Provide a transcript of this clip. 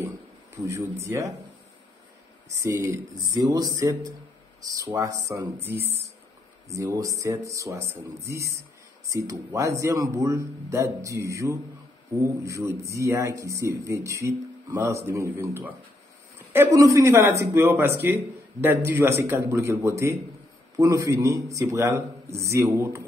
Pou jodi a, se 07 70. 07 70, se twazyèm boul dat di jou pou jodi a ki se 28 mas 2023. E pou nou fini fanatik mwen yo, paske dat di jou a se 4 boul ke l pote, pou nou fini, se pral 0 3.